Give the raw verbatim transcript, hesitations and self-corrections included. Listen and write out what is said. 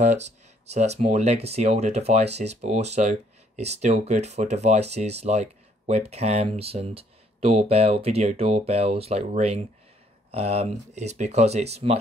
So that's more legacy older devices, but also it's still good for devices like webcams and doorbell, video doorbells like Ring, um, is because it's much